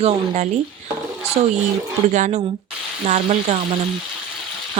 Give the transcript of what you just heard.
ఉండాలి. సో ఇప్పుడు గాను నార్మల్గా మనం.